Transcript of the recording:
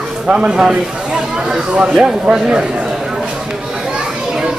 Coming, honey. Yeah, it's right here.